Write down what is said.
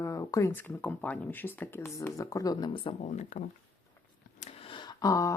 українськими компаніями, щось таке з закордонними замовниками.